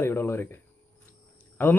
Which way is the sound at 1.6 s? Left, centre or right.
Left.